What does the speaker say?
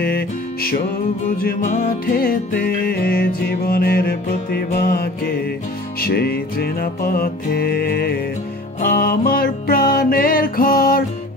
সবুজ মাঠেতে জীবনের প্রতিভাকে সেই চেনা পথে আমার প্রাণের ঘর।